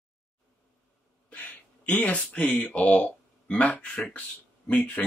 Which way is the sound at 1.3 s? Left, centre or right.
Left.